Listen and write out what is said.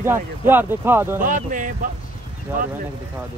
यार दिखा दो ना। बाद में। यार, ऐनक दिखा दो।